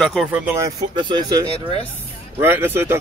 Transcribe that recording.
That come from down my foot, that's what I said. Headrest. Right, that's what it.